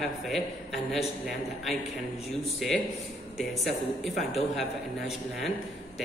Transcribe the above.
Have a NH LAN, then I can use the cell phone. If I don't have an NH LAN,